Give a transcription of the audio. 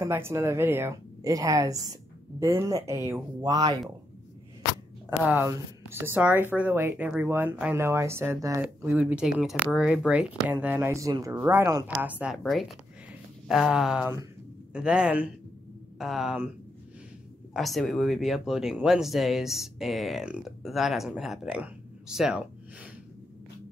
Welcome back to another video. It has been a while. So sorry for the wait, everyone. I know I said that we would be taking a temporary break, and then I zoomed right on past that break. Then I said we would be uploading Wednesdays, and that hasn't been happening. So,